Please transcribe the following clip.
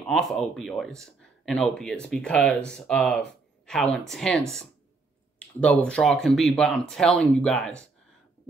Off opioids and opiates because of how intense the withdrawal can be. But I'm telling you guys,